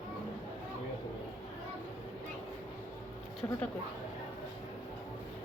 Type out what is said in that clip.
ছোটটা কই?